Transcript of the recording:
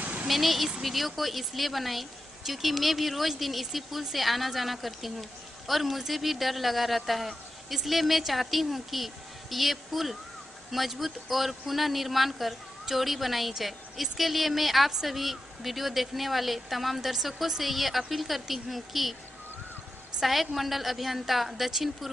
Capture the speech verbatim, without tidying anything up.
मैंने इस वीडियो को इसलिए बनाई क्योंकि मैं भी रोज़ दिन इसी पुल से आना जाना करती हूँ और मुझे भी डर लगा रहता है। इसलिए मैं चाहती हूँ कि ये पुल मजबूत और पुनर्निर्माण कर चौड़ी बनाई जाए। इसके लिए मैं आप सभी वीडियो देखने वाले तमाम दर्शकों से ये अपील करती हूँ कि सहायक मंडल अभियंता दक्षिण पूर्व।